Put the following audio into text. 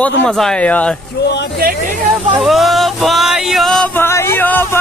बहुत मजा आया यार। ओ भाई ओ भाई ओ।